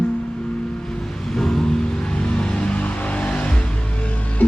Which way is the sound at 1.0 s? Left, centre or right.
Centre.